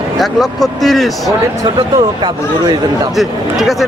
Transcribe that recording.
1,30,000। বডির ছোট তো কাবু গরু, এই জন্য দাম। জি ঠিক আছে।